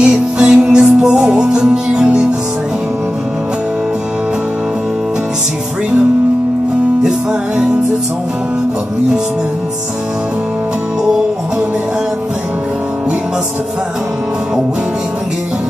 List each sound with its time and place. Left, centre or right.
0.0 s music: centre
7.0 s music: centre